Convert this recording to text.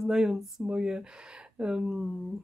Znając moje